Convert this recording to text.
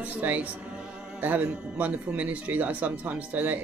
States. They have a wonderful ministry that I sometimes donate.